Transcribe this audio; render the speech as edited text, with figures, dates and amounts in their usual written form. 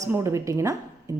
மூடு விட்டிங்கன்னா.